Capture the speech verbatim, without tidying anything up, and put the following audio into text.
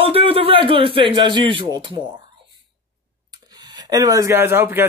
I'll do the regular things as usual tomorrow. Anyways, guys, I hope you guys